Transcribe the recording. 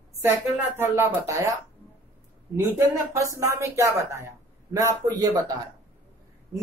Second law, third law बताया। Newton ने first law में क्या बताया, मैं आपको ये बता रहा हूं।